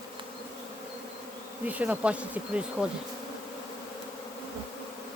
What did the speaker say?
Що на пасіці відбувається.